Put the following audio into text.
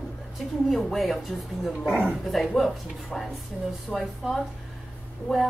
Taking me away of just being a mom, because I worked in France, you know, so I thought, well,